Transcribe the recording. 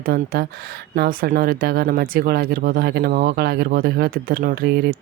ಅಂತ ನಾವು ಸಣ್ಣವರಿದ್ದಾಗ ನಮ್ಮ ಅಜ್ಜಿಗಳಾಗಿರ್ಬೋದು, ಹಾಗೆ ನಮ್ಮ ಅವ್ವಗಳಾಗಿರ್ಬೋದು ಹೇಳ್ತಿದ್ದರು ನೋಡ್ರಿ ಈ ರೀತಿ.